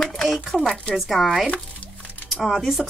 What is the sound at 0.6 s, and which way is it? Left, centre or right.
Speech, left.